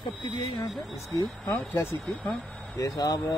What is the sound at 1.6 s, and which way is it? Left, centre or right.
Speech, left.